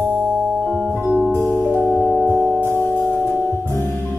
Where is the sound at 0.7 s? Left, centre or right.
Centre.